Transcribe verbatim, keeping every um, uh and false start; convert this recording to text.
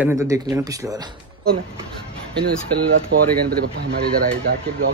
नहीं तो देख लेना पिछले वाला। तो मैं एनीवेज, कल रात को और एक गणपति बप्पा हमारे इधर आए, जाके ब्लॉग।